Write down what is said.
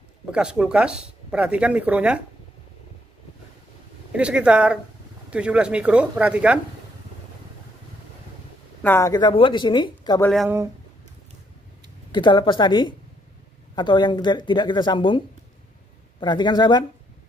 bekas kulkas. Perhatikan mikronya. Ini sekitar 17 mikro, perhatikan. Nah, kita buat di sini kabel yang kita lepas tadi atau yang tidak kita sambung. Perhatikan sahabat.